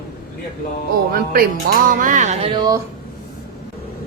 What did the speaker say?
เรียบร้อย โอ้ มันปริ่มหม้อมากอะเธอดู